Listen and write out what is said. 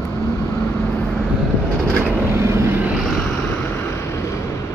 (no speech)